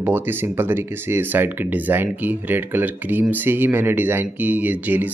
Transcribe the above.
बहुत ही सिंपल तरीके से साइड की डिज़ाइन की, red colour cream से ही मैंने डिज़ाइन की। ये जेली।